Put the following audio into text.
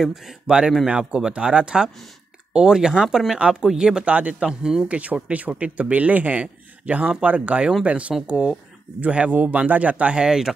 बारे में मैं आपको बता रहा था। और यहाँ पर मैं आपको ये बता देता हूँ कि छोटे छोटे तबेले हैं जहाँ पर गायों भैंसों को जो है वो बांधा जाता है।